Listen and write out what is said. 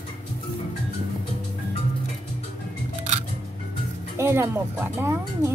Đây là một quả đáo nha.